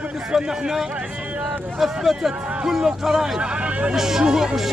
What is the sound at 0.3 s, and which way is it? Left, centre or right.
Speech, centre.